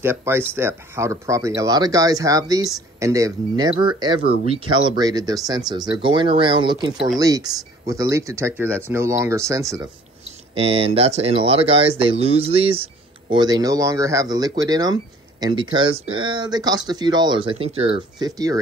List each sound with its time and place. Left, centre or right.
0.0 s speech: centre